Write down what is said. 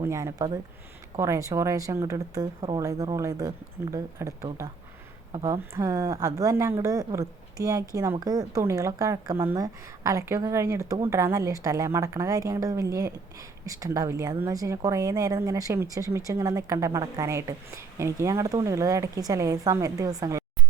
ഞാനിപ്പോൾ അത് കുറേശ്ശെ കുറേശ്ശെ അങ്ങോട്ട് എടുത്ത് റോൾ ചെയ്ത് റോൾ ചെയ്ത് അങ്ങോട്ട് എടുത്തു കേട്ടോ. അപ്പം അത് തന്നെ അങ്ങോട്ട് വൃത്തിയാക്കി നമുക്ക് തുണികളൊക്കെ അഴക്കുമെന്ന് അലക്കിയൊക്കെ കഴിഞ്ഞ് എടുത്ത് കൊണ്ടുവരാൻ നല്ല ഇഷ്ടമല്ലേ. മടക്കണ കാര്യം അങ്ങോട്ട് വലിയ ഇഷ്ടമുണ്ടാവില്ല. അതെന്ന് വെച്ച് കഴിഞ്ഞാൽ കുറേ നേരം ഇങ്ങനെ ക്ഷമിച്ച് ക്ഷമിച്ച് ഇങ്ങനെ നിൽക്കണ്ടേ മടക്കാനായിട്ട്. എനിക്ക് ഞങ്ങളുടെ തുണികൾ ഇടയ്ക്ക് ചില സമയ ദിവസങ്ങൾ.